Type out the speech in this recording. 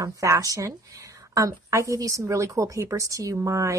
Fashion. I gave you some really cool papers to my